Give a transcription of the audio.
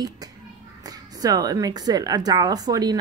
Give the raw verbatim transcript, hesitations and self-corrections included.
So it makes it a dollar forty-nine.